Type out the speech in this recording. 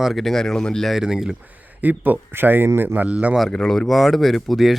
മാർക്കറ്റും കാര്യങ്ങളൊന്നും ഇല്ലായിരുന്നെങ്കിലും ഇപ്പോൾ ഷൈന് നല്ല മാർക്കറ്റുള്ള ഒരുപാട് പേര് പുതിയ.